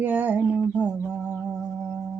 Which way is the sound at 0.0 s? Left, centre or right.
Right.